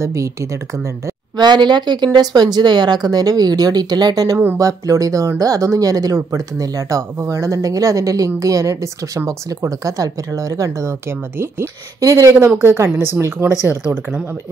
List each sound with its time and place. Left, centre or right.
0.0 s speech: right
1.3 s speech: right
4.6 s speech: right
12.0 s speech: right
12.4 s a woman's voice: right